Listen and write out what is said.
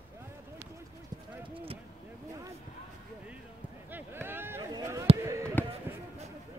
Ja, durch, durch, durch. Sehr gut. Sehr gut.